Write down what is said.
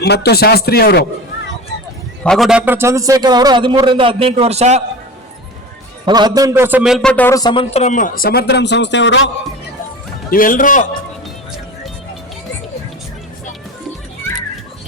ಮತ್ತು ಶಾಸ್ತ್ರಿ ಅವರು ಹಾಗೂ ಡಾಕ್ಟರ್ ಚಂದ್ರಶೇಖರ್ ಅವರು 13ರಿಂದ 18 ವರ್ಷ ಹಾಗೂ 18 ವರ್ಷ ಮೇಲ್ಪಟ್ಟವರು ಸಮರ್ಥನಂ ಸಂಸ್ಥೆಯವರು. ನೀವೆಲ್ಲರೂ.